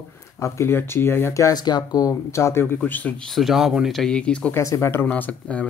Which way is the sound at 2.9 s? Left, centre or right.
Left.